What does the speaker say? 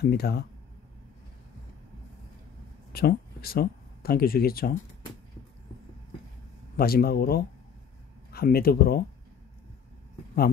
합니다. 그렇죠? 그래서 당겨주겠죠. 마지막으로 한 매듭으로.